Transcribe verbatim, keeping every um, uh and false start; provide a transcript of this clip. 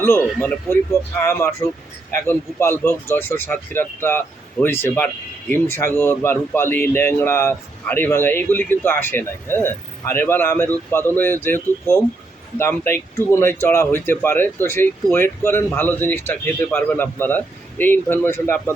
ভালো মানে পরিপক্ক আম আসুক। এখন গোপালভোগ, যশোর, সাতক্ষীরাটা হয়েছে, বাট হিমসাগর বা রূপালি, ন্যাংড়া, হাড়িভাঙা এগুলি কিন্তু আসে নাই। হ্যাঁ, আর এবার আমের উৎপাদনও যেহেতু কম, দামটা একটু মনে হয় চড়া হইতে পারে। তো সেই একটু ওয়েট করেন, ভালো জিনিসটা খেতে পারবেন আপনারা। এই ইনফরমেশনটা আপনাদের।